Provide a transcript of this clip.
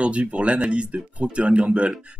Aujourd'hui pour l'analyse de Procter & Gamble.